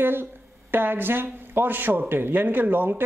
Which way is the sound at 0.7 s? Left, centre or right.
Right.